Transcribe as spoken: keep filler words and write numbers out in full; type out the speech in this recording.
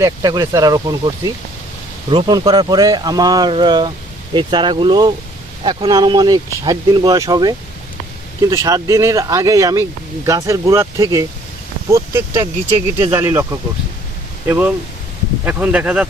একটা করে চারা রোপণ করছি। রোপণ করার পরে আমার এই চারাগুলো এখন আনুমানিক ষাট দিন বয়স হবে, কিন্তু সাত দিনের আগেই আমি গাছের গোড়ার থেকে প্রত্যেকটা গিটে গিটে জালি লক্ষ্য করছি এবং এখন দেখা যাচ্ছে।